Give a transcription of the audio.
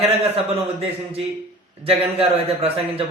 బహిరంగ సభను ఉద్దేశించి జగన్ గారు అయితే ప్రసంగించబోతున్నారు.